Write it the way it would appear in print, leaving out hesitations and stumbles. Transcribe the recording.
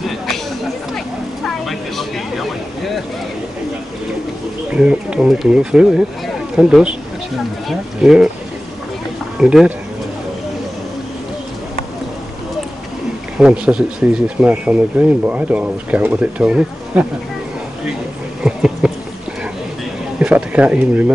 Make it look easy, aren't we? Yeah, Tony can go through here. And does. Yeah, he did. Callum says it's the easiest mark on the green, but I don't always count with it, Tony. In fact, I can't even remember.